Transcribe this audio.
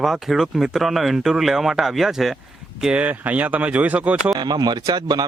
એવા ખેડૂત મિત્રોનો ઇન્ટરવ્યૂ લેવા માટે આવ્યા છે કે અહીંયા તમે જોઈ શકો છો, એમાં મરચાં જ બનાવે.